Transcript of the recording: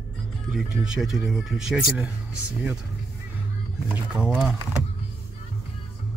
Переключатели, выключатели, свет, зеркала.